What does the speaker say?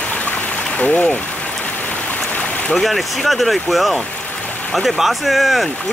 오, 여기 안에 씨가 들어있고요. 아, 근데 맛은.